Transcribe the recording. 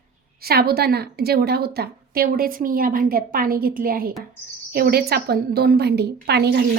साबुदाणा जेवढा होता तेवढेच मी या भांड्यात पाणी घेतले आहे. एवढेच आपण 2 भांडी पाणी घालणार.